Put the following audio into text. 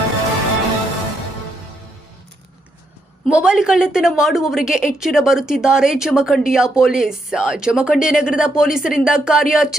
Mobile ಕಳ್ಳತನ ಮಾಡುವವರಿಗೆ ಎಚ್ಚರ ಬರುತ್ತಿದ್ದಾರೆ ಜಮಖಂಡಿಯ ಪೊಲೀಸ್. ಜಮಖಂಡಿ ನಗರದ ಪೊಲೀಸರಿಂದ ಕಾರ್ಯಾಚರಣೆ.